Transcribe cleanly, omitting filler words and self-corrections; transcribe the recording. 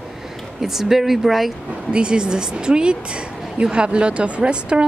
It's very bright. This is the street. You have a lot of restaurants.